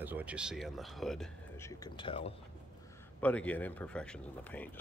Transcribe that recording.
Is what you see on the hood, as you can tell. But again, imperfections in the paint.